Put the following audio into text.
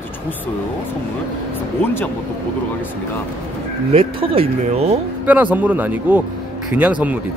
줬어요, 선물. 그래서 뭔지 한번 또 보도록 하겠습니다. 레터가 있네요. 특별한 선물은 아니고 그냥 선물이다.